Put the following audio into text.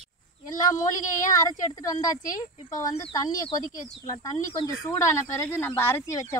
எல்லா மூலிகையும் அரைச்சி எடுத்துகிட்டு வந்தாச்சு. இப்போ வந்து தண்ணியை கொதிக்க வச்சுக்கலாம். தண்ணி கொஞ்சம் சூடான பிறகு நம்ம அரைச்சி வச்ச